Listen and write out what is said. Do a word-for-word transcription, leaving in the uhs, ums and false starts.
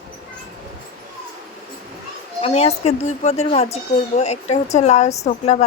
আমি আজকে দুই পদের ভাজি করব, একটা হচ্ছে লাল শোকলা।